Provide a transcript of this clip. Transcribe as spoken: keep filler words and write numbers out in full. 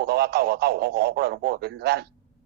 ก็ว่าเก้ากับเก้าหกกับหกแล้วหลวงปู่เป็นสั้น